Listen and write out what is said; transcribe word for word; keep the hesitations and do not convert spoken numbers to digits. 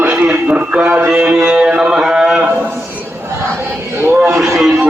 ஸ்ரீ துர்கா தேவியே நமக. ஓம் ஸ்ரீ.